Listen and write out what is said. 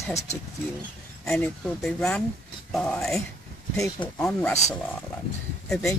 Fantastic view, and it will be run by people on Russell Island.